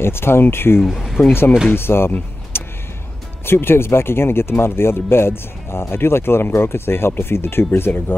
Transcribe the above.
It's time to prune some of these sweet potatoes back again and get them out of the other beds. I do like to let them grow because they help to feed the tubers that are growing.